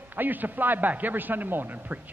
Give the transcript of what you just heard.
I used to fly back every Sunday morning and preach.